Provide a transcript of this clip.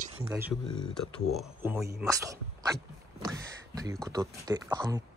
実に大丈夫だとは思いますと。はい。ということで、反